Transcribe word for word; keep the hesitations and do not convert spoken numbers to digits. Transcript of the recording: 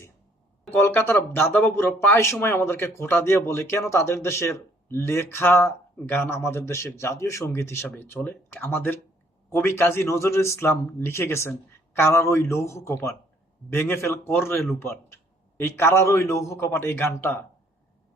কলকাতার দাদাবাবুরা প্রায় সময় আমাদেরকে খোঁটা দিয়ে বলে, কেন তাদের দেশের লেখা গান আমাদের দেশের জাতীয় সঙ্গীত হিসাবে চলে। আমাদের কবি কাজী নজরুল ইসলাম লিখে গেছেন, কারার ওই লৌহ কপাট ভেঙে ফেল কর রে লুপাট। এই কারার ওই লৌহ কপাট, এই গানটা।